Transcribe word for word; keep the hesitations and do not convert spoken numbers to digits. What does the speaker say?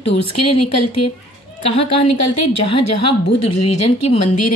Tours के लिए निकलते। कहाँ कहाँ निकलते? जहाँ जहाँ बुद्ध रिलीजन की मंदिर।